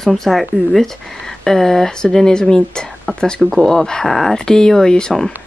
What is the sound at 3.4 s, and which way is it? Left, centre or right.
Speech, centre.